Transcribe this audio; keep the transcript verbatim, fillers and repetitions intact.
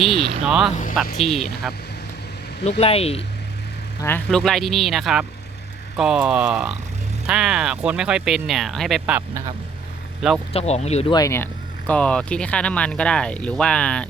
ที่เนาะปรับที่นะครับ ลูกไล่ นะลูกไล่ที่นี่นะครับ ก็ ถ้าคนไม่ค่อยเป็นเนี่ยให้ไปปรับนะครับ แล้วเจ้าของอยู่ด้วยเนี่ย ก็คิดค่าน้ำมันก็ได้ หรือว่า